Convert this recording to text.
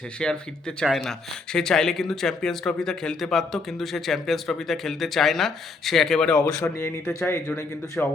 সে আর ফিরতে চায় না। সে চাইলে কিন্তু চ্যাম্পিয়ন্স ট্রফিতে খেলতে পারতো, কিন্তু সে চ্যাম্পিয়ন্স ট্রফিতে খেলতে চায় না, সে একেবারে অবসর নিয়ে নিতে চায়। এই জন্যই কিন্তু সে।